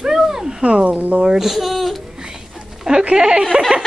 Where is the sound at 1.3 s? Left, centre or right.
Centre.